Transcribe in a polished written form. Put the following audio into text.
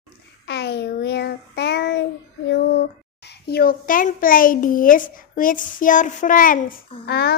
I will tell you. You can play this with your friends.